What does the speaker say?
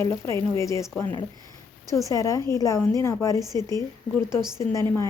Fry నువ్వే చేసుకో అన్నాడు. చూసారా, ఇలా ఉంది నా పరిస్థితి. గుర్తొస్తుందని మా.